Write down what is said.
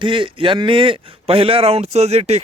यांनी पहिल्या राऊंडचं जे.